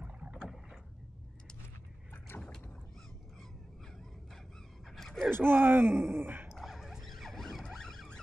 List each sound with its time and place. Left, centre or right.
0.0 s rowboat: right
4.8 s gasp: centre
5.3 s speech: right
6.5 s dog: centre
7.7 s vehicle: centre